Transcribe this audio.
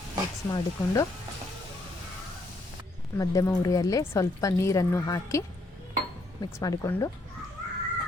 Mix ಮಾಡಿಕೊಂಡು ಮಧ್ಯಮ ಉರಿಯಲ್ಲಿ ಸ್ವಲ್ಪ ನೀರನ್ನು ಹಾಕಿ ಮಿಕ್ಸ್ ಮಾಡಿಕೊಂಡು.